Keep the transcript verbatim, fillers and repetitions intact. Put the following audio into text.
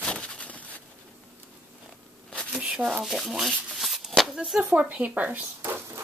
I'm sure I'll get more. So this is the four papers.